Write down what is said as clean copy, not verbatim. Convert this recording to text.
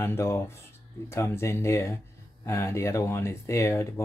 Randolph comes in there, and the other one is there.